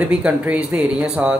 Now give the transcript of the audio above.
भी कंट्रीज़ दे रही हैं साथ।